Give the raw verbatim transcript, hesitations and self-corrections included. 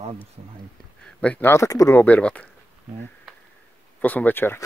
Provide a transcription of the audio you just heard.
No, já taky budu obědvat. Ne. V osm večer.